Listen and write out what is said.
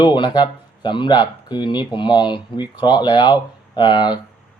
นะครับสำหรับคืนนี้ผมมองวิเคราะห์แล้ว